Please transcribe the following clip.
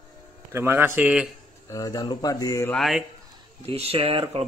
Terima kasih. Jangan lupa di like, di share kalau.